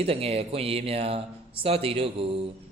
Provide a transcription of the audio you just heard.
သူငယ်အခွင့်အရေးများစသည်တို့ကို။